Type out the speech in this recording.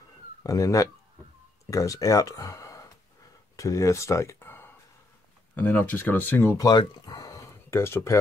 And then that goes out to the earth stake. And then I've just got a single plug, goes to a power.